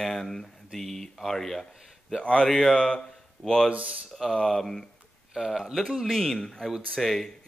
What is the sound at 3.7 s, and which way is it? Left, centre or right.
Speech, right.